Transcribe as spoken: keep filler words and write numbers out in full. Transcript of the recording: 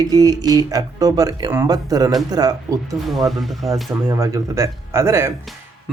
ಈ ಅಕ್ಟೋಬರ್ ಒಂಬತ್ತರ ನಂತರ ಉತ್ತಮವಾದಂತಹ ಸಮಯವಾಗಿರ್ತದೆ. ಆದರೆ.